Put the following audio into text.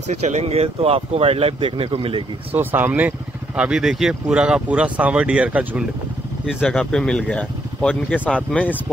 से चलेंगे तो आपको वाइल्ड लाइफ देखने को मिलेगी। सो सामने अभी देखिए पूरा का पूरा सांवर डियर का झुंड इस जगह पे मिल गया है और इनके साथ में।